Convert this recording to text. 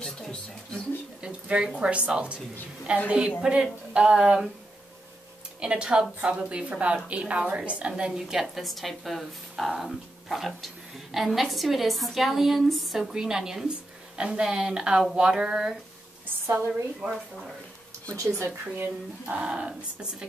It's very coarse salt. And they put it in a tub probably for about 8 hours, and then you get this type of product. And next to it is scallions, so green onions, and then water celery, which is a Korean specific.